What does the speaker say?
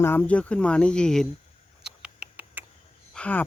น้ำเยอะขึ้นมานี่จะเห็น ภาพ